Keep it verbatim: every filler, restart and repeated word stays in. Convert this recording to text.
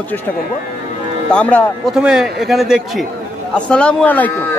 চেষ্টা করব। তা আমরা প্রথমে এখানে দেখছি, আসসালামু আলাইকুম।